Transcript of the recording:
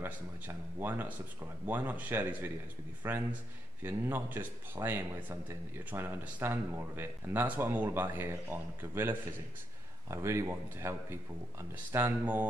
The rest of my channel, why not subscribe? Why not share these videos with your friends? If you're not just playing with something, that you're trying to understand more of it. And that's what I'm all about here on Gorilla Physics. I really want to help people understand more.